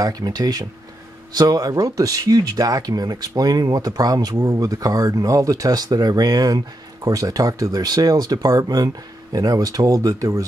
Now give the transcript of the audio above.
Documentation. So I wrote this huge document explaining what the problems were with the card and all the tests that I ran. Of course, I talked to their sales department, and I was told that there was